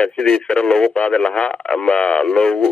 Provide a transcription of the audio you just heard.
Sidii sare loogu qaadi lahaa ama loogu.